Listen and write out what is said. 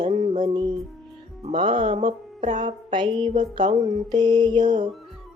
जन्मनि। मामप्राप्यैव कौन्तेय।